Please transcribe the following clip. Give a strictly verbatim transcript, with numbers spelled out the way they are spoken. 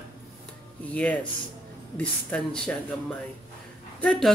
Yes, distansya gamay. That.